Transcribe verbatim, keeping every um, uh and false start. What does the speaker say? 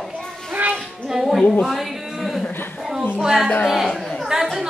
おー、いっぱいいる。こうやってふたつの。